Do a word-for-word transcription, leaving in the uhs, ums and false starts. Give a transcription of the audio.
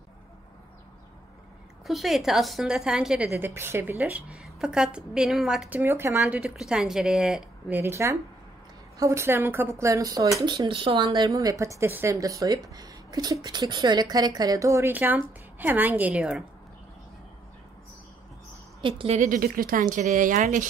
Kuzu eti aslında tencerede de pişebilir. Fakat benim vaktim yok. Hemen düdüklü tencereye vereceğim. Havuçlarımın kabuklarını soydum. Şimdi soğanlarımı ve patateslerimi de soyup küçük küçük şöyle kare kare doğrayacağım. Hemen geliyorum. Etleri düdüklü tencereye yerleştirdim.